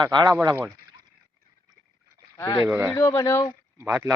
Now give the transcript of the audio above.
काढा पटापट. इकडे बघा. व्हिडिओ बनव. भात.